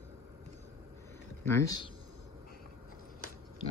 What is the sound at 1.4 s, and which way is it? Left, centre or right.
Speech, centre.